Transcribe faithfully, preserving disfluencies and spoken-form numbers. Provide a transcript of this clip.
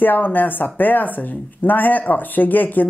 Nessa peça, gente, na re... ó, cheguei aqui.